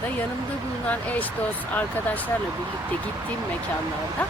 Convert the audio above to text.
Yanımda bulunan eş, dost, arkadaşlarla birlikte gittiğim mekanlarda.